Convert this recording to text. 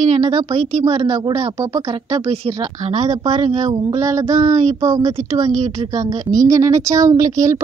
என்னதான் பைத்தியமா இருந்தா கூட அப்பப்போ கரெக்டா பேசிடுறா. ஆனா இதை பாருங்க, உங்களாலதான் இப்போ அவங்க திட்டு வாங்கிட்டு இருக்காங்க. நீங்க நினைச்சா உங்களுக்கு ஹெல்ப்.